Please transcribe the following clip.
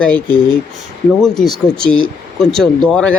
నువ్వులు తీసుకొచ్చి కొంచెం దోరగా.